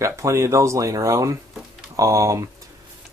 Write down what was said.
Got plenty of those laying around.